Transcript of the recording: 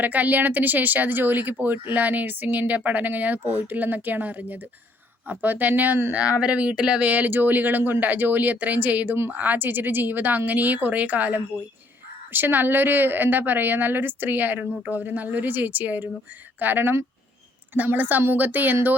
കല്യാണത്തിന് ശേഷം അത് ജോലിക്ക് പോയിട്ടില്ല, നേഴ്സിങ്ങിന്റെ പഠനം കഴിഞ്ഞാൽ അത് പോയിട്ടില്ലെന്നൊക്കെയാണ് അറിഞ്ഞത്. അപ്പോൾ തന്നെ അവരെ വീട്ടിലെ ജോലികളും കൊണ്ട് ജോലി എത്രയും ചെയ്തും ആ ചേച്ചിയുടെ ജീവിതം അങ്ങനെ കുറേ കാലം പോയി. പക്ഷെ നല്ലൊരു എന്താ പറയുക, നല്ലൊരു സ്ത്രീയായിരുന്നു കേട്ടോ അവർ, നല്ലൊരു ചേച്ചിയായിരുന്നു. കാരണം നമ്മളെ സമൂഹത്തിൽ എന്തോ.